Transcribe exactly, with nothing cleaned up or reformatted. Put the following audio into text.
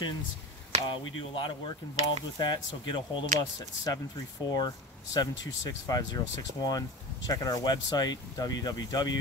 Uh, we do a lot of work involved with that, so get a hold of us at seven three four, seven two six, five zero six one. Check out our website, w w w.